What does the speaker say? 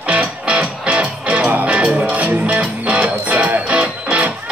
War wohl wieder Zeit.